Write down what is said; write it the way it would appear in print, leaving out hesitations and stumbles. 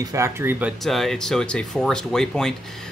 Factory, but it's a forest waypoint.